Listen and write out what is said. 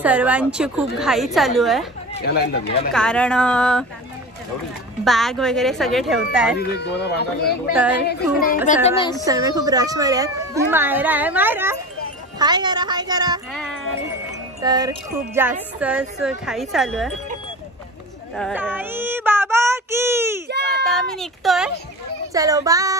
सर्वांची खूप घाई चालू आहे, कारण बॅग वगैरे सगळे ठेवतायत. तर खूप सर्व खूप रशमध्ये आहेत. ही मायरा आहे. मायरा, हाय करा, हाय करा. तर खूप जास्तच घाई चालू आहे. तर साई बाबा की. आता आम्ही निघतोय. चलो, बाय.